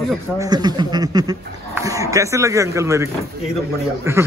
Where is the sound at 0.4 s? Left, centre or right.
Centre.